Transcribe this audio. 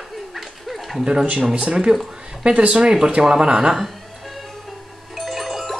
Il peperoncino non mi serve più. Mentre sono lì portiamo la banana.